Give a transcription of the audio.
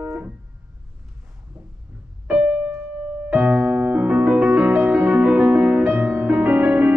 (no speech)